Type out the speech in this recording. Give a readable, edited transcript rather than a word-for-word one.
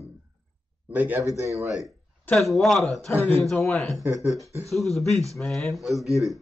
Make everything right. Touch water, turn it into wine. Suga's a beast, man. Let's get it.